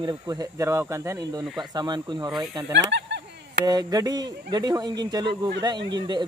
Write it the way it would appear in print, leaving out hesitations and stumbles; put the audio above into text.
ᱨᱮᱠᱚ ᱦᱮᱡ ᱡᱟᱨᱣᱟ ᱟᱠᱟᱱ ᱛᱟᱦᱮᱱ, ᱤᱧ ᱫᱚ ᱱᱩᱠᱩᱣᱟᱜ ᱥᱟᱢᱟᱱ ᱠᱚᱧ ᱦᱚᱨᱦᱚᱭᱮᱫ ᱠᱟᱱ ᱛᱟᱦᱮᱱᱟ᱾ ᱥᱮ ᱜᱟᱹᱰᱤ ᱦᱚᱸ ᱤᱧ ᱜᱤᱧ ᱪᱟᱹᱞᱩ ᱟᱹᱜᱩ ᱠᱟᱫᱟ, ᱤᱧ ᱜᱤᱧ ᱫᱮᱡ᱾